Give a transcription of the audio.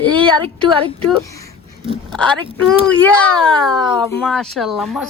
এই আরেকটু আরেকটু আরেকটু, ইয়া মাশাআল্লাহ।